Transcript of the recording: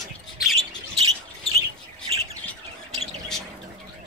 (no speech)